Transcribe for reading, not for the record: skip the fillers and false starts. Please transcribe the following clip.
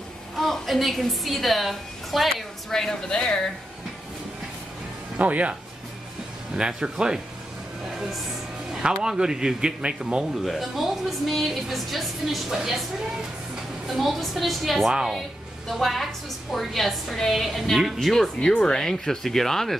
Oh, and they can see the clay was right over there. Oh yeah, and that's her clay. That was, yeah. How long ago did you make the mold of that? The mold was made, it was just finished, what, yesterday? The mold was finished yesterday. Wow. The wax was poured yesterday, and now you were anxious to get on this.